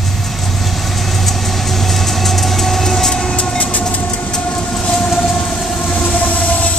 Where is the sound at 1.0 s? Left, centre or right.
Centre.